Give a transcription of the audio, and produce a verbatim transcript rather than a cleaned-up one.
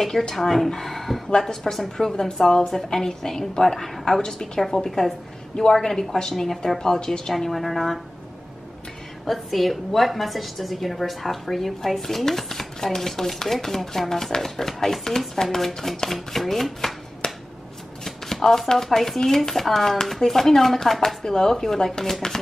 Take your time. Let this person prove themselves, if anything. But I would just be careful because you are gonna be questioning if their apology is genuine or not. Let's see, what message does the universe have for you, Pisces? God, Angels, Holy Spirit, give me a clear message for Pisces, February twenty twenty-three. Also, Pisces, um, please let me know in the comment box below if you would like for me to continue.